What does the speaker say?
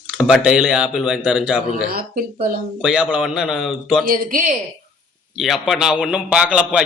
அப்பா daily apple வாங்கி தரேன், சாப்பிடுங்க. ஆப்பிள் பழம். கொய்யாப்பழம் வேணா நான் தோட்ட எதுக்கு? எப்பா நான் ஒன்றும் பார்க்கலப்பா.